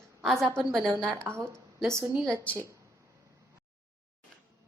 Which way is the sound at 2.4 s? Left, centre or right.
Centre.